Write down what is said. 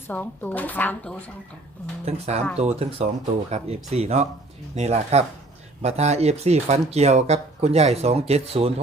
สองตัว ทั้งสามตัวสองตัว ทั้ง 3 ตัวทั้ง 2 ตัวครับ FC เนาะนี่ล่ะครับบัตรทา FC ฝันเกี่ยวกับคุณยาย270